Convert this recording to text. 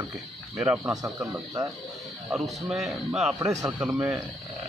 के मेरा अपना सर्कल लगता है और उसमें मैं अपने सर्कल में।